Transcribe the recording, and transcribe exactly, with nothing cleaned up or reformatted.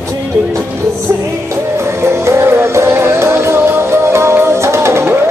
Take me to the sea.